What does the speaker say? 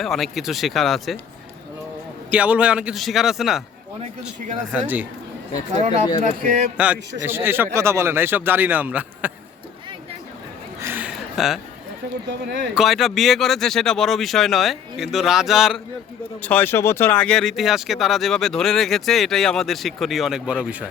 অনেক কিছু শেখার আছে। কি আবুল ভাই, অনেক কিছু শেখার আছে না? অনেক কিছু শিখার আছে। হ্যাঁ জি। কারণ আপনাকে হ্যাঁ, এইসব কথা বলে না, এইসব জানি না আমরা। হ্যাঁ, ব্যবসা করতে হবে না এই। কয়টা বিয়ে করেছে সেটা বড় বিষয় নয়, কিন্তু রাজার 600 বছর আগের ইতিহাসকে তারা যেভাবে ধরে রেখেছে এটাই আমাদের শিক্ষণীয় অনেক বড় বিষয়।